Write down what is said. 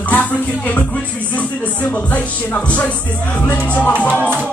African immigrants resisting assimilation. I've traced this lineage of my bones.